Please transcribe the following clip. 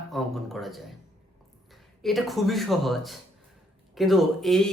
অঙ্কন করা যায়। এটা খুবই সহজ, কিন্তু এই